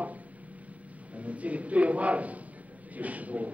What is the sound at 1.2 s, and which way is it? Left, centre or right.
Speech, right.